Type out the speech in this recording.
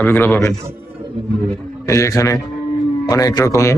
গাভীগুলো পাবেন। এই যে এখানে অনেক রকম।